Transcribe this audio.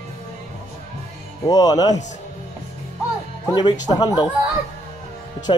Whoa, nice. Can you reach the handle? You try.